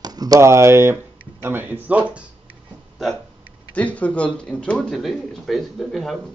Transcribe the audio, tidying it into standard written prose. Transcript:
By, I mean, it's not that difficult intuitively. It's basically we have